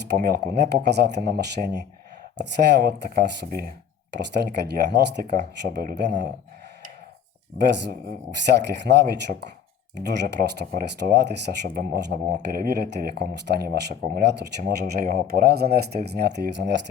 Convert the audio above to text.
Помилку не показати на машині. А це от така собі простенька діагностика, щоб людина без всяких навичок дуже просто користуватися, щоб можна було перевірити, в якому стані ваш акумулятор, чи може вже його пора занести, зняти і занести.